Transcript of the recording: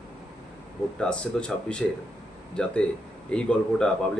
ভোটটা আসছে তো 26-এর, যাতে এই গল্পটা পাবলিক।